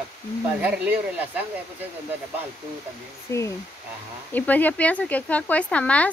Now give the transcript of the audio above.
Para dejar libre la sangre, pues es donde baja el tubo también. Sí. Ajá. Y pues yo pienso que acá cuesta más.